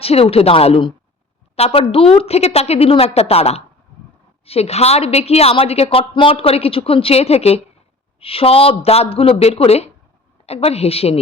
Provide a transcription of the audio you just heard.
ছেড়ে উঠে দাঁড়ালুম। তারপর দূর থেকে তাকে দিলুম একটা তাড়া। সে ঘাড় বেঁকিয়ে আমার দিকে কটমট করে কিছুক্ষণ চেয়ে থেকে সব দাঁতগুলো বের করে একবার হেসে নিল।